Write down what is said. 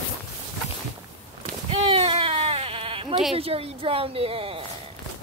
My fish already drowned.